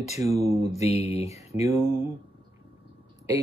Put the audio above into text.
To the new